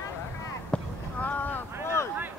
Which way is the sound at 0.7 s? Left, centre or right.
Left.